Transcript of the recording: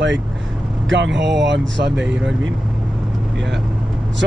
Like gung-ho on Sunday, you know what I mean? Yeah.